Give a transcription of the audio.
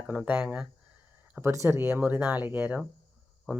തേങ്ങ. അപ്പോൾ ഒരു ചെറിയ മുറി നാളികേരം.